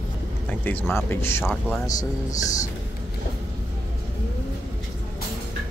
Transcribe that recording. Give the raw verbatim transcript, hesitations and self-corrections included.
I think these might be shot glasses.